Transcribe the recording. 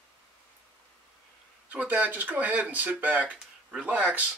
So with that, just go ahead and sit back, relax.